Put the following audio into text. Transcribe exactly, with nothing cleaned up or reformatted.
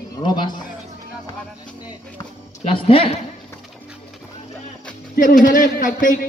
Robas. Last ten. Jerusalem nag-take.